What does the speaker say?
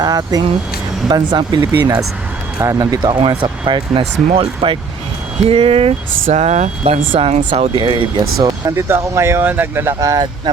Ating bansang Pilipinas. Nandito ako ngayon sa park na small park here sa bansang Saudi Arabia. So, nandito ako ngayon naglalakad na.